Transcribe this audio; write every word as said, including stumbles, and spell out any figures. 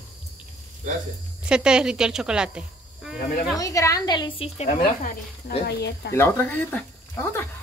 Gracias. Se te derritió el chocolate. Mira, mira, mira. Muy grande le hiciste, mira, mira. La ¿Eh? Galleta. ¿Y la otra galleta? La otra.